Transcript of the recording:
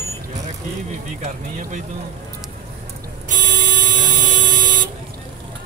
یار، کی بی بی کرنی اے بھئی توں؟